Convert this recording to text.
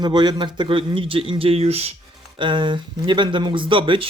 No bo jednak tego nigdzie indziej już nie będę mógł zdobyć.